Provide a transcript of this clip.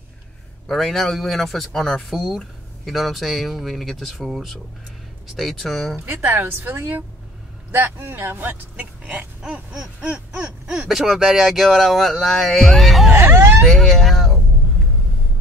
But right now, we waiting on our food. You know what I'm saying? We're gonna get this food, so stay tuned. You thought I was feeling you? That much. Bitch, I'm a baddie, I get what I want, like, damn.